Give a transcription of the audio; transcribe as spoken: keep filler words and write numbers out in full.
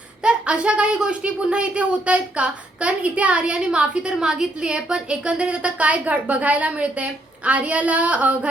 तर अशा काही गोष्टी पुन्हा इथे होत आहेत का? कारण इथे आर्याने माफी तर मागितली आहे, पण एकंदरीत आता काय घ- बघायला मिळतंय आर्याला अ,?